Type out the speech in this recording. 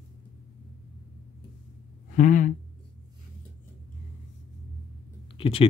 Kicsit.